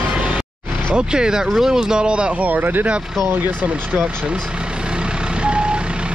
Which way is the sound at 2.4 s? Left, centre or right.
Right.